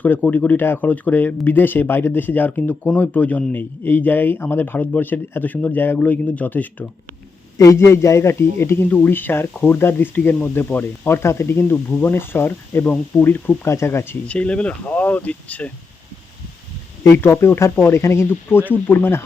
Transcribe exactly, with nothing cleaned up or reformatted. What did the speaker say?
করে কোটি কোটি টাকা খরচ করে বিদেশে, বাইরের দেশে যাওয়ার কিন্তু কোনোই প্রয়োজন নেই। এই জায়গায় আমাদের ভারতবর্ষের এত সুন্দর জায়গাগুলোই কিন্তু যথেষ্ট। এই যে এই জায়গাটি, এটি কিন্তু উড়িষ্যার খোর্দা ডিস্ট্রিক্টের মধ্যে পড়ে, অর্থাৎ এটি কিন্তু ভুবনেশ্বর এবং পুরীর খুব কাছাকাছি। সেই লেভেলের হাওয়াও দিচ্ছে। এই টপে ওঠার পর এখানে কিন্তু প্রচুর পরিমাণে।